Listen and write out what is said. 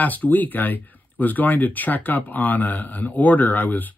Last week, I was going to check up on an order I was